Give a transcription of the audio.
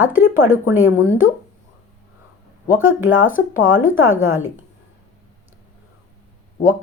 రాత్రి పడుకునే ముందు ఒక గ్లాసు పాలు తాగాలి.